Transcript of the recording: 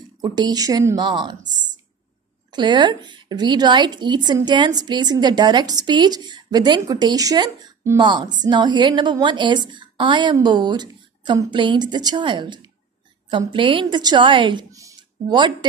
quotation marks. Clear? Rewrite each sentence placing the direct speech within quotation marks. Now here number 1 is, I am bored, complained the child. Complained the child. What